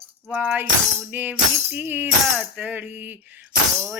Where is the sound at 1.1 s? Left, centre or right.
Right.